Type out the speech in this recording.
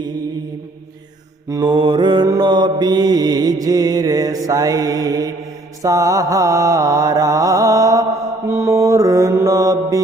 নূর নবীজির সাই সাহারা, নূর নবী।